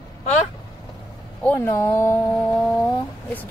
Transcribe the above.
Huh? Oh no. It's